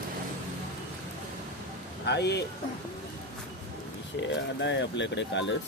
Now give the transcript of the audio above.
हा ये विषय आला आहे आपल्याकडे कालच.